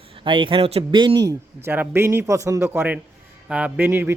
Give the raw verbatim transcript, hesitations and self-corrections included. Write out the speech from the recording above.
আর এখানে হচ্ছে বেনি, যারা বেনি পছন্দ করেন, বেনির।